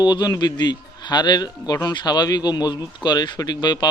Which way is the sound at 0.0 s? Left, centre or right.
Left.